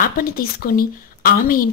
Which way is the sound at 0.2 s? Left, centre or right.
Left.